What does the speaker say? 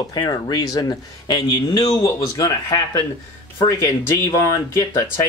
Apparent reason, and you knew what was going to happen. Freaking D-Von, get the